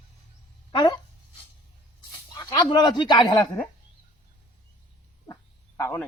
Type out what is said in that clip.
আরে ফাঁকা দুলাবা তুই কাজ হেলাছে রে, তাও নাই।